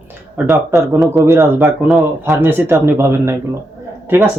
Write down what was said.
Doctor, কোনো কবিরাজ বা কোনো ফার্মেসিতে আপনি পাবেন না এগুলো, ঠিক আছে।